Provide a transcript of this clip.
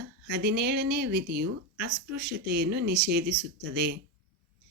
17ನೇ ವಿಧಿಯು ಅಸ್ಪೃಶ್ಯತೆಯನ್ನು ನಿಷೇಧಿಸುತ್ತದೆ.